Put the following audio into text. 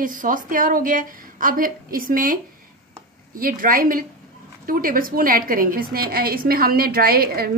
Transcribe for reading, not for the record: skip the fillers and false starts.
Sauce तैयार हो गया है। अब इसमें ये dry milk 2 tablespoon add करेंगे। इसमें हमने ड्राई